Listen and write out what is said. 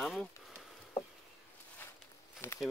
Este.